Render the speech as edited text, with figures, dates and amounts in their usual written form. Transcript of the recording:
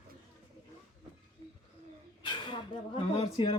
খারাপ ব্যবহার। আমার চেহারা।